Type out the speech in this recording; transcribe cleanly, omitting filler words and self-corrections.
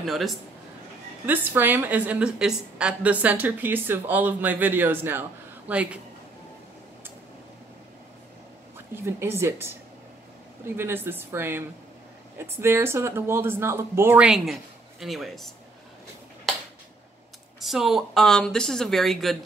Noticed this frame is at the centerpiece of all of my videos now. Like, what even is it? What even is this frame? It's there so that the wall does not look boring. Anyways. So, this is a very good